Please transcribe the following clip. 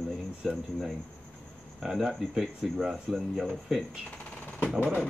1979, and that depicts the grassland yellowfinch. And what I've